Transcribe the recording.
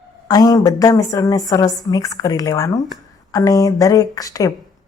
અહીં બધા મિશ્રણને સરસ મિક્સ કરી લેવાનું અને દરેક સ્ટેપ.